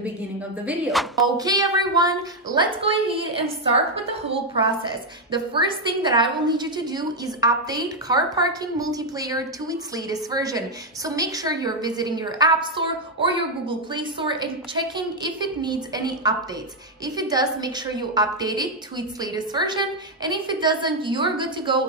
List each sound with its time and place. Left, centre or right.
0.7 s music: centre
1.2 s a woman's voice: centre